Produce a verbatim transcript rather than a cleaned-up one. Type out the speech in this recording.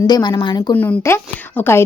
మనం అనుకుని ఉంటే ఒక ఐదు.